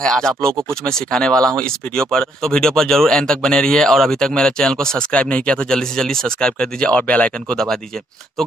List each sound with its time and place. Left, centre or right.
0.0 s speech: centre